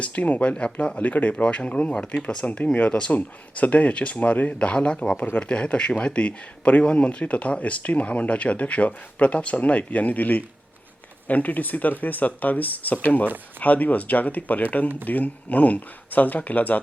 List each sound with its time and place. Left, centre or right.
0.0 s speech: left
0.5 s speech: centre
5.1 s speech: left
5.4 s speech: left